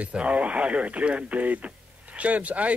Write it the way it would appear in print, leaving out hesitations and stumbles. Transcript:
Oh, I do indeed. James, I